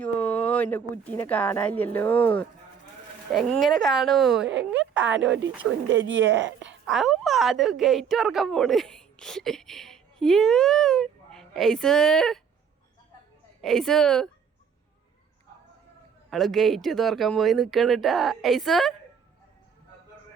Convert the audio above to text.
അയ്യോ, എന്റെ കുട്ടീനെ കാണാനില്ലല്ലോ. എങ്ങനെ കാണൂ, എങ്ങനെ കാണൂ എന്റെ ചുണ്ടരിയെ? അത് ഗേറ്റ് തുറക്കാൻ പോണ്. അയ്യോ, ഐസ് ഐസ്, അവള് ഗേറ്റ് തുറക്കാൻ പോയി നിക്കണട്ടാ. ഐസ്.